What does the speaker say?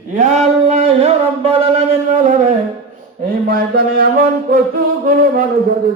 ইয়া আল্লাহ, ইয়া রাব্বাল আলামিন, মাওলা রে, এই ময়দানে এমন কতগুলো মানুষ আছে।